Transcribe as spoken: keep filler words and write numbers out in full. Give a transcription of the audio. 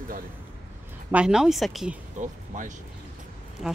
Mas não isso aqui. Doch, mais.